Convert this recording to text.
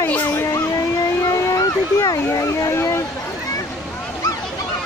आई आई आई आई आई आई दीदी आई आई आई आई।